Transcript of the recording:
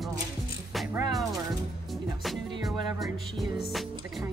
Little eyebrow or, you know, snooty or whatever, and she is the kind.